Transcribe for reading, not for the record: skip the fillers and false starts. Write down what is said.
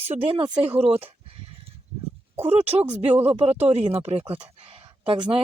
Сюди на цей город. Курочок з біолабораторії, наприклад. Так, знаєте.